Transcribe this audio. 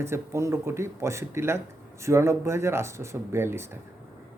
হয়েছে 15,65,94,842 টাকা।